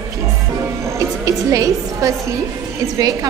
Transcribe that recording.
Piece. It's lace, firstly. It's very